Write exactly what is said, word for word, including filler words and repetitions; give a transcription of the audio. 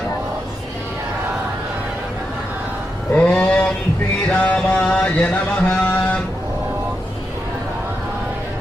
ఓం శ్రీరామాయ నమః.